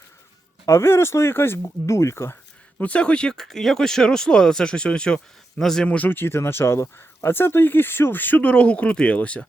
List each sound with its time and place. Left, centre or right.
0.6 s speech: left
2.7 s speech: centre
6.1 s speech: left